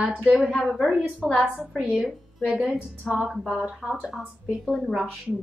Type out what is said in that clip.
Today we have a very useful lesson for you. We are going to talk about how to ask people in Russian.